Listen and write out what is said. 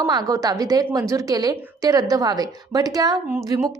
मागवता विधेयक मंजूर केले ते रद्द व्हावे. भटक्या विमुक्त.